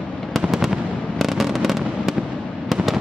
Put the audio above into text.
(no speech)